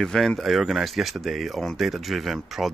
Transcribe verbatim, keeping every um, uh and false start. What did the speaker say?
Event I organized yesterday on data-driven product.